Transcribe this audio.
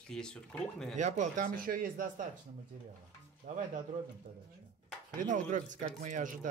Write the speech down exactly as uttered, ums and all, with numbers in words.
Есть вот крупные. Я понял, там еще есть достаточно материала. Давай додробим тогда. Что? Хреново дробится, как мы и ожидали.